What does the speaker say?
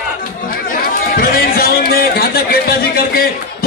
प्रवीण सावंत ने घातक गेंदबाजी करके।